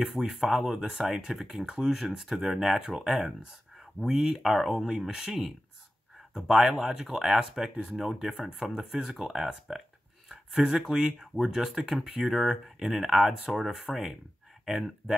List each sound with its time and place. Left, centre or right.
0.0 s speech: centre